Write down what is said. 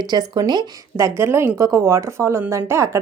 చేసుకుని దగ్గరలో ఇంకొక వాటర్ ఫాల్ ఉందంటే అక్కడ.